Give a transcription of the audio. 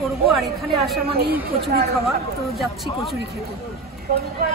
করবো। আর এখানে আসা মানেই কচুরি খাওয়া, তো যাচ্ছি কচুরি খেতে।